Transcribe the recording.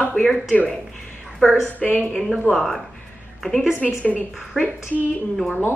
We are doing first thing in the vlog. I think this week's gonna be pretty normal.